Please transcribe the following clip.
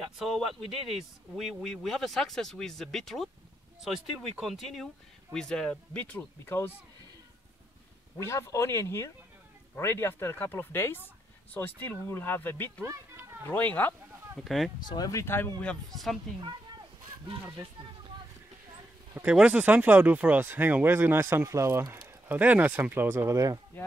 Yeah, so what we did is we have a success with the beetroot. So still we continue with the beetroot because we have onion here ready after a couple of days. So still we will have a beetroot growing up. Okay. So every time we have something be harvested. Okay, what does the sunflower do for us? Hang on, where's the nice sunflower? Oh, there are nice sunflowers over there.